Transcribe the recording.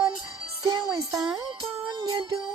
น เสี้ยงไว้สาก่อน อย่าด่